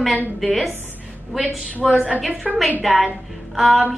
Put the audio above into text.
This, which was a gift from my dad.